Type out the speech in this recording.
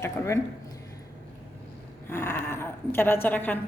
করবেন। আর যারা যারা খান।